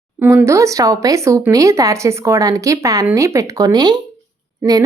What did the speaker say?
ముందు స్టవ్ పై సూప్ని తయారు చేసుకోవడానికి ప్యాన్ని పెట్టుకొని నేను